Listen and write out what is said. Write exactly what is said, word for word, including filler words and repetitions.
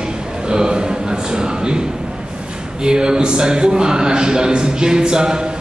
eh, nazionali. E eh, questa riforma nasce dall'esigenza